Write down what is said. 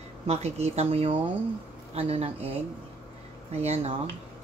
Makikita mo yung ano ng egg. Ayan, oh.